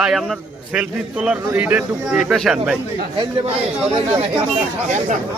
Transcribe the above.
ভাই, আপনার সেলফি তোলার এইটা একটু এই পেশান ভাই।